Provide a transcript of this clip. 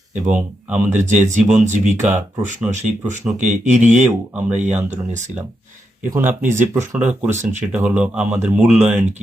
এবং আমাদের যে জীবন জীবিকার প্রশ্ন, সেই প্রশ্নকে এড়িয়েও আমরা এই আন্দোলনে ছিলাম। এখন আপনি যে প্রশ্নটা করেছেন সেটা হলো আমাদের মূল্যায়ন কি।